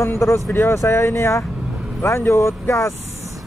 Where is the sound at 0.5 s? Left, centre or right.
Left.